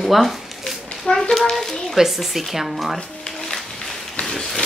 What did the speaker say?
Quanto vale? Questo sì che è amore.